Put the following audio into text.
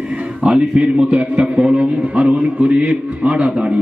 আলিফের মতো একটা কলম ধারণ করে খাড়া দাঁড়িয়ে।